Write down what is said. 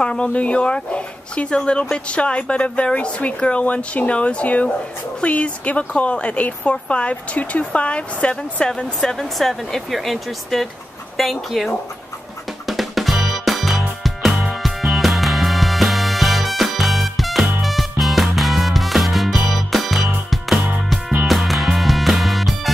Carmel, New York. She's a little bit shy, but a very sweet girl once she knows you. Please give a call at 845-225-7777 if you're interested. Thank you.